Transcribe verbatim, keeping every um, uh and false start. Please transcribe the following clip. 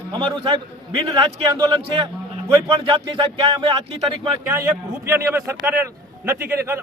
અમારું સાહેબ બિન રાજકીય આંદોલન છે. કોઈ પણ જાતની સાહેબ ક્યાંય અમે આજની તારીખમાં ક્યાંય એક રૂપિયાની અમે સરકારે નથી કરી.